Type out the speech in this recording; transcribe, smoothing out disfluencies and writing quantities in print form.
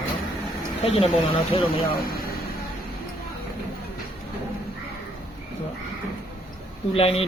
ထည့်ချင်တဲ့ပုံစံတော့ထည့်လို့မရဘူး။သူ line လေး။